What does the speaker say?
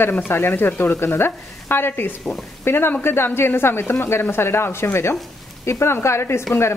ഗരം മസാലയാണ് ചേർത്ത് കൊടുക്കുന്നത്, അര ടീസ്പൂൺ. പിന്നെ നമുക്ക് ദം ചെയ്യുന്ന സമയത്തും ഗരം മസാലയുടെ ആവശ്യം വരും. ഇപ്പം നമുക്ക് അര ടീസ്പൂൺ ഗരം